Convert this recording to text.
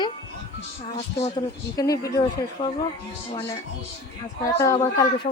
আজকের মতন এখানেই ভিডিও শেষ করবো। মানে আজকে আবার কালকে।